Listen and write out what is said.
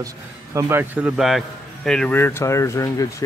Come back to the back. Hey, the rear tires are in good shape.